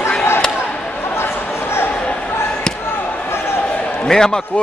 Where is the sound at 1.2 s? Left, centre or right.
Left.